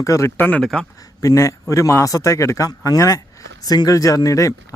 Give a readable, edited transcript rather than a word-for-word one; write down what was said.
നമുക്ക് റിട്ടേൺ എടുക്കാം, പിന്നെ ഒരു മാസത്തേക്ക് എടുക്കാം. അങ്ങനെ സിംഗിൾ ജേർണിയുടെയും.